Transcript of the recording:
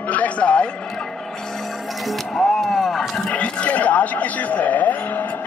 Backside. 아, 이렇게 아쉽게 실패.